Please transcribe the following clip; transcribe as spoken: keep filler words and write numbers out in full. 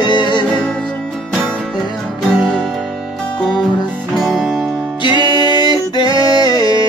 É alguém do coração de Deus.